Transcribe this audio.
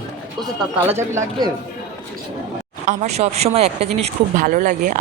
ও sir, তালা চাবি লাগবে? আমার সব সময় একটা জিনিস খুব ভালো লাগে।